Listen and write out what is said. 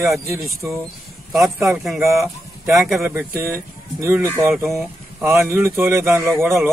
అర్జీలు ఇస్తూ తాత్కాలికంగా ట్యాంకర్లు పెట్టి నీళ్లు తోలటం, ఆ నీళ్లు తోలే దానిలో కూడా.